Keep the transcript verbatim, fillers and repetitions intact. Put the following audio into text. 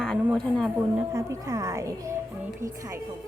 อนุโมทนาบุญนะคะ พี่ไข่ อันนี้พี่ไข่ของ